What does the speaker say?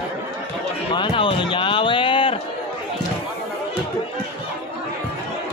Mana nu nyawer?